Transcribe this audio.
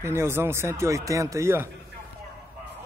Pneuzão 180 aí, ó.